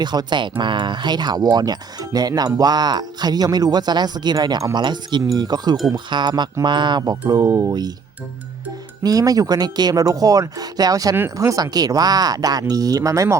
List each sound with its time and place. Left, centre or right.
0.0 s speech: right
5.2 s speech: right
7.0 s speech: right
7.4 s speech: right
7.7 s speech: right
9.0 s speech: right